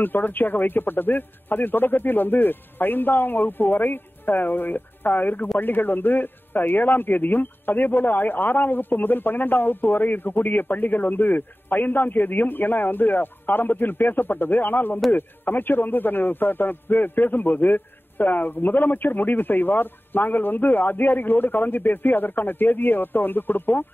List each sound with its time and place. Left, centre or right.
0.0 s a man's voice: left